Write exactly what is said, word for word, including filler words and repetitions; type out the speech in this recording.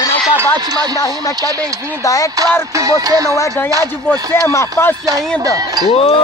Não bate, mas na rima que é bem-vinda. É claro que você não é ganhar de você, é mais fácil ainda. Oh.